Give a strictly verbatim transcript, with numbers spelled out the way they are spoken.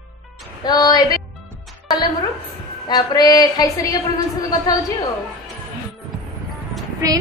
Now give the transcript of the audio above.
ତ ଏବେ ଗଲା ମୋର, ତାପରେ ଖାଇସାରିକି ଆପଣଙ୍କ ସହିତ କଥା ହଉଛି। ଆଉ।